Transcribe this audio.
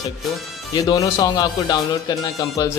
सकते हो। ये दोनों सॉन्ग आपको डाउनलोड करना कंपल्सरी।